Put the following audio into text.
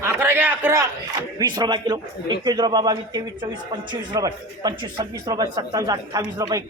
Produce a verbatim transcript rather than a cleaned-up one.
अकरा घ्या अकरा. वीस रुपये किलो, एकवीस रुपये, बावीस, तेवीस, चोवीस, पंचवीस रुपये, पंचवीस, सव्वीस रुपये, सत्तावीस, अठ्ठावीस रुपये.